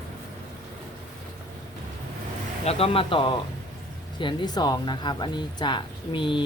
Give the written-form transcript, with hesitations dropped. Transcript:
แล้วก็มาต่อ เหรียญที่2นะครับ อันนี้จะมี